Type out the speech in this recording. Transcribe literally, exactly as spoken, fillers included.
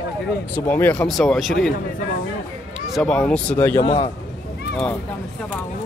سبعمية وخمسة وعشرين. سبعة ونص ده يا جماعة. آه. سبعة.